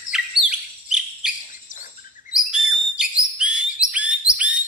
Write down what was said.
(no speech)